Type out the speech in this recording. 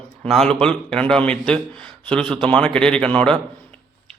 4 பல் இரண்டாம் மீத்து சுழி சுத்தமான கெடேரி கண்ணோட.